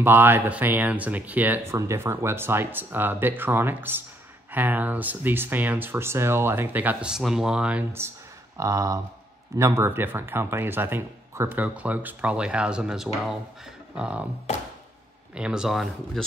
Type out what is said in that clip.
Buy the fans and a kit from different websites. Bitronics has these fans for sale. I think they got the slim lines. Number of different companies. I think Crypto Cloaks probably has them as well. Amazon, just